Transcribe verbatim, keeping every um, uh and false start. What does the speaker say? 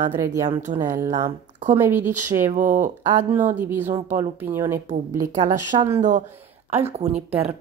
Madre di Antonella. Come vi dicevo, hanno diviso un po' l'opinione pubblica, lasciando alcuni perplessi.